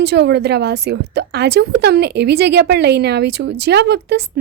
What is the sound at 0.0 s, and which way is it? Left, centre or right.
A woman's voice, right.